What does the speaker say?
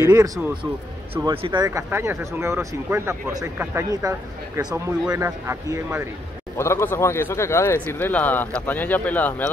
Adquirir su bolsita de castañas es 1,50 € por 6 castañitas que son muy buenas aquí en Madrid. Otra cosa, Juan, que eso que acabas de decir de las castañas ya peladas, me ha